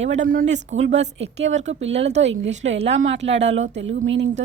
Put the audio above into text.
లేవడం నుండి school bus ఎక్కే వరకు పిల్లలతో ఇంగ్లీష్లో ఎలా మాట్లాడాలో తెలుగు మీనింగ్తో.